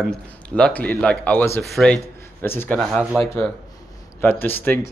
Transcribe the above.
And luckily, like, I was afraid this is gonna have like that distinct.